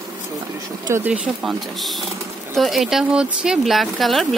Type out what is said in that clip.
3450। তো এটা হচ্ছে ব্ল্যাক কালার।